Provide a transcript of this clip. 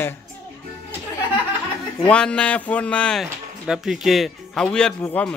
1949 ဒီး PK ဟးဝံအတပူၤဃီမး.